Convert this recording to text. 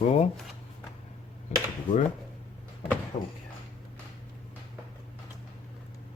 그리고 노트북을 한번 켜볼게요.